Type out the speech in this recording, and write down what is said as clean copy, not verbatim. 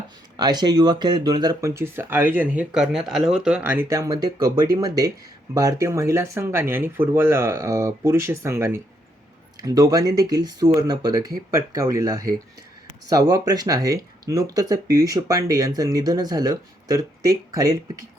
आशिया युवा खेळ 2025 आयोजन हे करण्यात आलं होतं आणि त्यामध्ये कबड्डीमध्ये भारतीय महिला संघाने आणि फुटबॉल पुरुष संघाने दोघांनी देखील सुवर्णपदक हे पटकावलेलं आहे. सहावा प्रश्न आहे, नुकतंच पियुष पांडे यांचं निधन झालं, तर ते खालीलपैकी